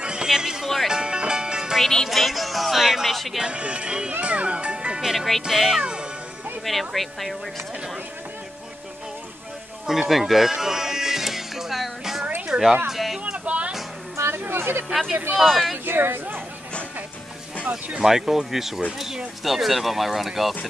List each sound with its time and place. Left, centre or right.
0.0 s music: centre
1.8 s music: centre
2.0 s speech: centre
3.4 s speech: right
5.1 s speech: centre
9.8 s music: centre
12.4 s a sound: centre
13.2 s music: right
14.1 s chatter: right
14.4 s a sound: right
15.4 s speech: centre
15.8 s a woman's voice: right
17.6 s speech: right
18.0 s speech: centre